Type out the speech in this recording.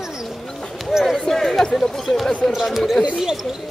Se pega, se lo puso el brazo de Ramírez.